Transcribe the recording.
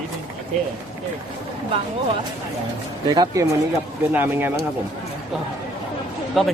โอเค บังวะ เดี๋ยวครับเกมวันนี้กับเวียดนามเป็นไงบ้างครับผม ก็เป็น